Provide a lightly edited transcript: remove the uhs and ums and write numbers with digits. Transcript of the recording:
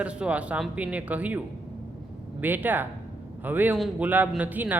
સાંપીને કહ્યું, "બેટા, હવે હું ગુલાબ નથી.